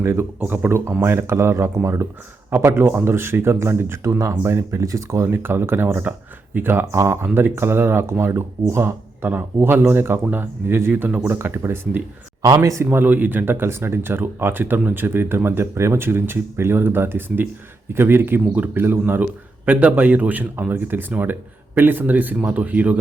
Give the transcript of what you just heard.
లేదు. ఒకప్పుడు అమ్మాయిల కలల రాకుమారుడు. అప్పట్లో అందరూ శ్రీకాంత్ లాంటి జుట్టు ఉన్న అబ్బాయిని పెళ్లి చేసుకోవాలని కలలు కనేవారట. ఇక ఆ అందరి కలల రాకుమారుడు ఊహ తన ఊహల్లోనే కాకుండా నిజ జీవితంలో కూడా కట్టిపడేసింది. ఆమె సినిమాలో ఈ జంట కలిసి నటించారు. ఆ చిత్రం నుంచే వీరిద్దరి మధ్య ప్రేమ చిగురించి పెళ్లి వరకు దారితీసింది. ఇక వీరికి ముగ్గురు పిల్లలు ఉన్నారు. పెద్ద అబ్బాయి రోషన్ అందరికీ తెలిసినవాడే. పెళ్లి సందడి సినిమాతో హీరోగా.